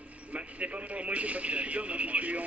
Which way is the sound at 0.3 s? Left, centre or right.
Right.